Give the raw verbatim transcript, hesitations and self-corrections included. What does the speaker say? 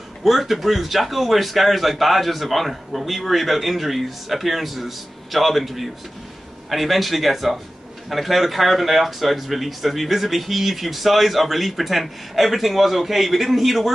Worth the bruise, Jacko wears scars like badges of honour, where we worry about injuries, appearances, job interviews. And he eventually gets off, and a cloud of carbon dioxide is released as we visibly heave huge sighs of relief, pretend everything was okay. We didn't heed a word.